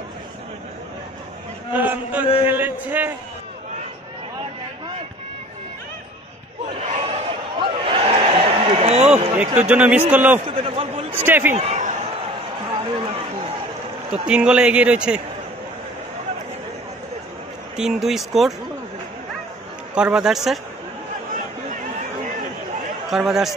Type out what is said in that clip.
খেলেছে। ও একটুর জন্য মিস করলো স্টেফিন। তো 3 গোলে এগিয়ে রয়েছে, 3-2 স্কোর কর ব্রাদার্সের। কর ব্রাদার্স।